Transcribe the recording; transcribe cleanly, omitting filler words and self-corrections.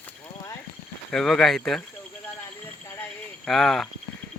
हे बघा इथं. हा.